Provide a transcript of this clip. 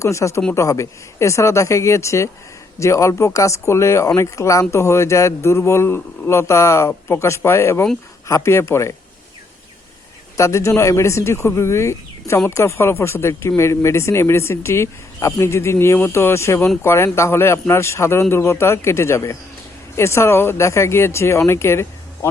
স্বাস্থ্য মোটা হবে। এছাড়াও দেখা গিয়েছে যে অল্প কাজ করলে অনেক ক্লান্ত হয়ে যায়, দুর্বলতা প্রকাশ পায় এবং হাঁপিয়ে পড়ে। তাদের জন্য এই মেডিসিনটি খুবই চমৎকার ফলপ্রসূ একটি মেডিসিন। এই মেডিসিনটি আপনি যদি নিয়মিত সেবন করেন তাহলে আপনার সাধারণ দুর্বলতা কেটে যাবে। এছাড়াও দেখা গিয়েছে অনেকের।